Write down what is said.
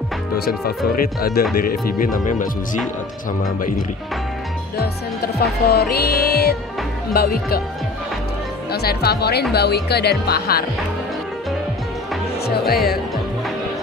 Dosen favorit ada dari FIB namanya Mbak Suzy sama Mbak Indri. Dosen terfavorit Mbak Wike. Dosen favorit Mbak Wike dan Pak Har. Siapa ya?